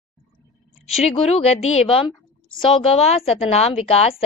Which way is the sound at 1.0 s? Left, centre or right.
Left.